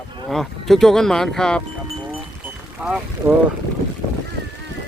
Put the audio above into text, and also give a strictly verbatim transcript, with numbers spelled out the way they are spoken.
เอาโชคๆกันหมานครับ ครับผม เออ